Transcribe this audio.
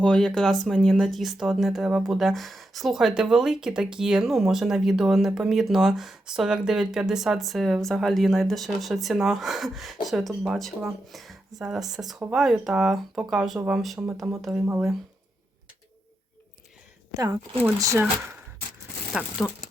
Якраз мені на тісто одне треба буде. Слухайте, великі такі, ну, може, на відео непомітно, 49,50 — це взагалі найдешевша ціна, що я тут бачила. Зараз все сховаю та покажу вам, що ми там отримали. Так, отже, так, то.